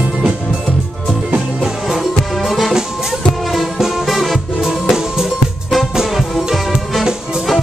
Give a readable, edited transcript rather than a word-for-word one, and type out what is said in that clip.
(no speech)